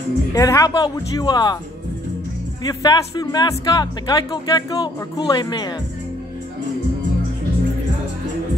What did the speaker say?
And how about would you be a fast food mascot, the Geico Gecko, or Kool-Aid Man?